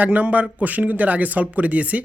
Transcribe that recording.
এক number question কিন্তু এর আগে সলভ করে দিয়েছি।